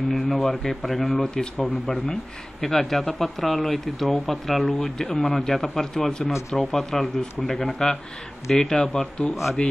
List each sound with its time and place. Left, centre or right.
0.1 s speech: centre